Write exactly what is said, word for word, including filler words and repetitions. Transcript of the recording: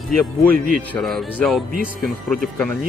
Где бой вечера взял Биспинг против Канонира.